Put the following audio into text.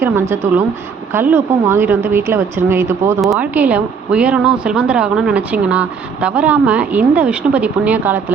மஞ்சத்தூளும் கல் உப்பும் வாங்கிட்டு வந்து வீட்டில் வச்சுருங்க. இது போதும். வாழ்க்கையில் உயரணும், செல்வந்தராகணும்னு நினச்சிங்கன்னா தவறாமல் இந்த விஷ்ணுபதி புண்ணிய காலத்தில்.